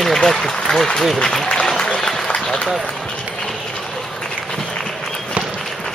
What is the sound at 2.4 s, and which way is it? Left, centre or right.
Run, centre.